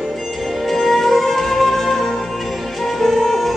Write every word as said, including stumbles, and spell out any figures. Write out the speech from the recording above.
(no speech)